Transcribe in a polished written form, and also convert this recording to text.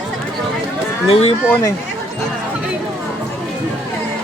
Louis po eh.